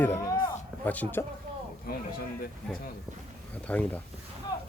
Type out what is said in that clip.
아, 진짜? 병원 가셨는데 괜찮아졌. 아, 다행이다.